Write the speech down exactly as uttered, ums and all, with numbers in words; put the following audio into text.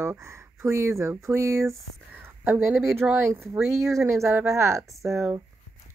Please, oh please. I'm gonna be drawing three usernames out of a hat, so.